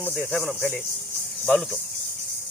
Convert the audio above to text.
মধ্যে seven up খাইলে ভালো তো।